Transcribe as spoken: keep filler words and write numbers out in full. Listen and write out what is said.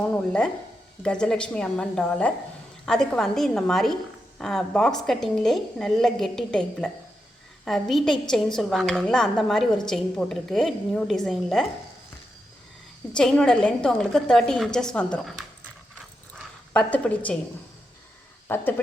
உள்ள கஜலட்சுமி அம்மன் டாலர். அதுக்கு வந்து இந்த மாதிரி பாக்ஸ் கட்டிங்லேயே நல்ல கெட்டி டைப்பில் we type chain சொல்லுவாங்க இல்லைங்களா, அந்த மாதிரி ஒரு செயின் போட்டிருக்கு நியூ டிசைனில். செயினோட லென்த் உங்களுக்கு தேர்ட்டி இன்ச்சஸ் வந்துடும். பத்து பிடி செயின், பத்து பிடி.